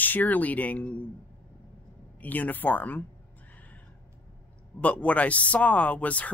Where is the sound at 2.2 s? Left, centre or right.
Left.